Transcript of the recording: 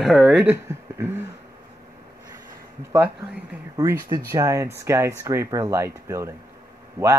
Heard. Finally reached the giant skyscraper light building. Wow.